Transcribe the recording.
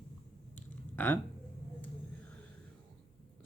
Hein?